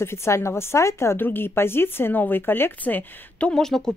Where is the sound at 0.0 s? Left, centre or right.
Left.